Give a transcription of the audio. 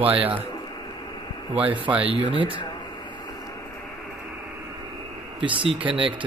Via Wi-Fi unit. PC connected.